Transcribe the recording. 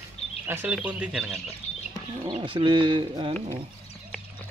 Asli pundi jenengan, Pak? Oh, asli anu.